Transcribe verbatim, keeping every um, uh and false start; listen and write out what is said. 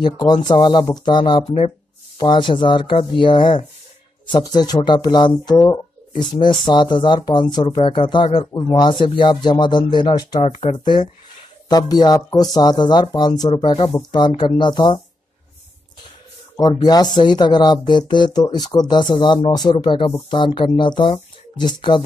ये कौन सा वाला भुगतान आपने पाँच हज़ार का दिया है। सबसे छोटा प्लान तो इसमें सात हज़ार पाँच सौ रुपये का था। अगर वहाँ से भी आप जमा धन देना स्टार्ट करते तब भी आपको सात हज़ार पाँच सौ रुपये का भुगतान करना था और ब्याज सहित अगर आप देते तो इसको दस हज़ार नौ सौ रुपये का भुगतान करना था, जिसका।